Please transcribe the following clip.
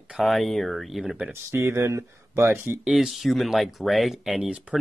Connie or even a bit of Steven, but he is human like Greg, and he's pretty